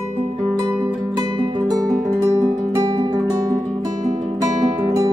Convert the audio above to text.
(no speech)